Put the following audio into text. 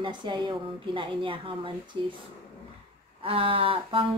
Na siya yung kinain niya, ham and cheese. Pang